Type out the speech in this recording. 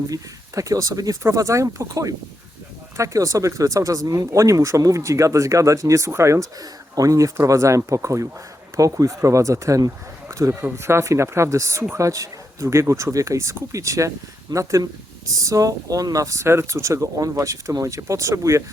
Mówi, takie osoby nie wprowadzają pokoju. Takie osoby, które cały czas oni muszą mówić i gadać, gadać, nie słuchając, oni nie wprowadzają pokoju. Pokój wprowadza ten, który potrafi naprawdę słuchać drugiego człowieka i skupić się na tym, co on ma w sercu, czego on właśnie w tym momencie potrzebuje.